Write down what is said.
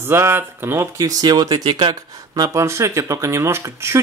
Зад, кнопки все вот эти, как на планшете, только немножко чуть.